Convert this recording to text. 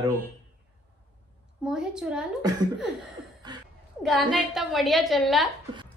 मोहे चुरा लो। गाना इतना बढ़िया चल रहा।